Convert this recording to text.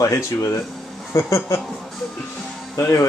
I hit you with it. But anyway.